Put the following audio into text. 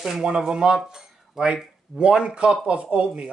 Open one of them up, right? 1 cup of oatmeal.